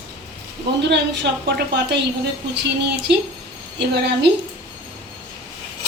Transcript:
বন্ধুরা, আমি সব কটা পাতা এইভাবে কুচিয়ে নিয়েছি। এবার আমি